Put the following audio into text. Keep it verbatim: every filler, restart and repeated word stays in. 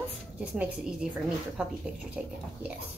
Just makes it easy for me for puppy picture taking. Yes.